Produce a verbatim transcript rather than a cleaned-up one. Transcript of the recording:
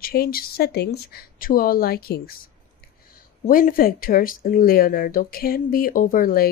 Change settings to our likings. Wind vectors in Leonardo can be overlaid.